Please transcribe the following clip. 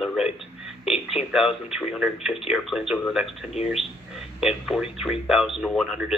The right, 18,350 airplanes over the next 10 years, and 43,100.